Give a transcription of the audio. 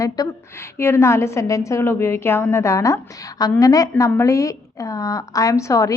എന്നിട്ടും ഈ ഒരു നാല് സെൻറ്റൻസുകൾ ഉപയോഗിക്കാവുന്നതാണ്. അങ്ങനെ നമ്മൾ ഈ "I am sorry.